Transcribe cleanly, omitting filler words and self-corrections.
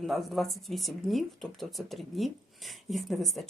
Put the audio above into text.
У нас 28 днів, тобто це 3 дні, їх не вистачає.